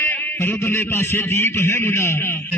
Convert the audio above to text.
پر ادھرلے پاسے دیپ ہے منڈا۔